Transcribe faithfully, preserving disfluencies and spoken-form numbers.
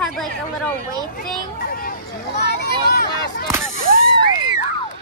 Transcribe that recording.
Had like a little wave thing.